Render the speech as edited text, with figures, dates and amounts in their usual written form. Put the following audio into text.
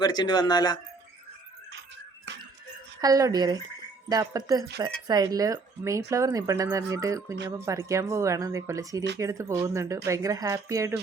പറിച്ചിട്ട് വന്നാലാ. ഹലോ ഡിയറെ, ഇത് അപ്പുറത്തെ സൈഡിൽ മെയ് ഫ്ലവർ നിൽപ്പുണ്ടെന്ന് പറഞ്ഞിട്ട് കുഞ്ഞാപ്പൻ പറിക്കാൻ പോവുകയാണ്. അതേ കൊലശ്ശേരിയൊക്കെ എടുത്ത് പോകുന്നുണ്ട്. ഭയങ്കര ഹാപ്പിയായിട്ട്.